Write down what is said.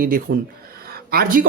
দেখুন। আরজি।